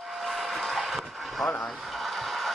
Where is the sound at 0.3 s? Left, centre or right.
Centre.